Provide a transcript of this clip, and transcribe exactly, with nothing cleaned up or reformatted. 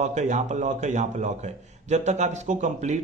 Lock है, यहाँ पर लॉक है, यहाँ पर लॉक है। जब तक आप इसको कंप्लीट।